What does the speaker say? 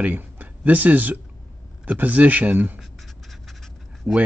This is the position where.